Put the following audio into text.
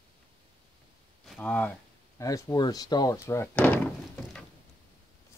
All right, that's where it starts right there.